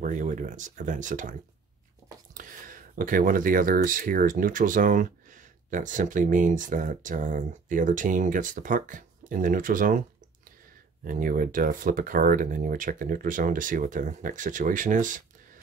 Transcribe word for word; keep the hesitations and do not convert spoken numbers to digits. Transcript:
Where you would advance, advance the time. Okay, one of the others here is neutral zone. That simply means that uh, the other team gets the puck in the neutral zone, and you would uh, flip a card, and then you would check the neutral zone to see what the next situation is.